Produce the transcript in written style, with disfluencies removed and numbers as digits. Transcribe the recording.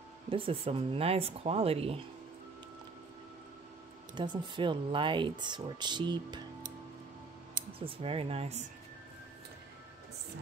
This is some nice quality. It doesn't feel light or cheap. This is very nice.